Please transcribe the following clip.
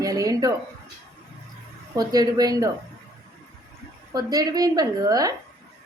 ఇవాళ ఏంటో పొద్దు ఎడిపోయిందో, పొద్దు ఎడిపోయింది బంగు.